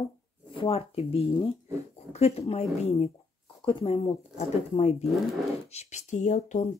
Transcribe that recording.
Foarte bine, cu cât mai bine, cu cât mai mult, atât mai bine, și peste el torn.